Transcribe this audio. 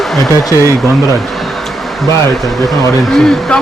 এটা হচ্ছে এই গন্ধরাজ বা এটা যেখানে অরেঞ্জ।